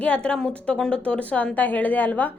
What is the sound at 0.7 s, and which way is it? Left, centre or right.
Speech, centre.